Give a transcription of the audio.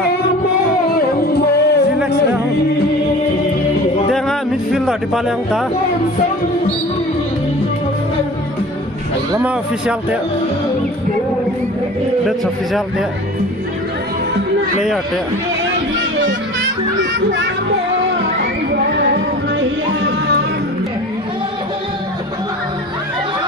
Zilex le hong. Denga midfielder di pa leng ta. Lama official te. Match official te. Player te.